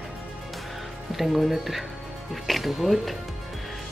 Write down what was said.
Одоо ингээ өнөөдөр өвдөлт өгөөд.